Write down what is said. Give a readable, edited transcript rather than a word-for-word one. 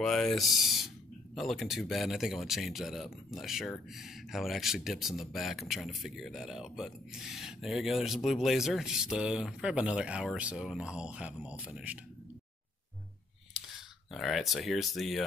Wise, not looking too bad, and I think I'm gonna change that up. I'm not sure how it actually dips in the back. I'm trying to figure that out, but there you go. There's a blue blazer. Just probably about another hour or so, and I'll have them all finished. All right, so here's the